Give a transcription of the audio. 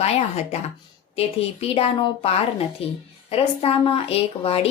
હતા, તેથી પીડાનો પાર નથી. રસ્તામાં એક વાડી.